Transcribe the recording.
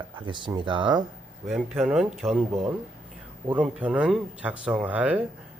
하겠습니다. 왼편은 견본, 오른편은 작성할